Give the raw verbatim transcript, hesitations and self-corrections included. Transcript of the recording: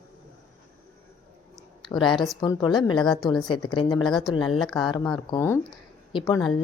ஒரு அரை ஸ்பூன் போல் மிளகாத்தூளும் சேர்த்துக்கிறேன். இந்த மிளகாத்தூள் நல்லா காரமாக இருக்கும். இப்போ நல்லா.